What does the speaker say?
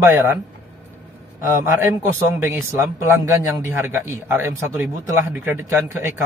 Bayaran RM0 Bank Islam, pelanggan yang dihargai RM1.000 telah dikreditkan ke akaun.